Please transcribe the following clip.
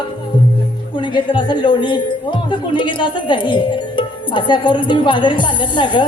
कुणी घेतलं असेल लोणी तर कुणी घेतलं असेल दही, अशा करून तुम्ही बाजारी चालल्यात ना ग.